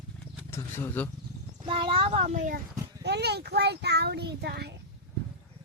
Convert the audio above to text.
જો જો જો. બહાર આવવા મળ્યા, એને ખોલતા આવડી જાય.